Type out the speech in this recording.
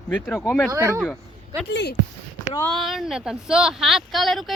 મિત્રો, કોમેન્ટ કરજો. કેટલી? 3 ને 3 6 7 કાલે.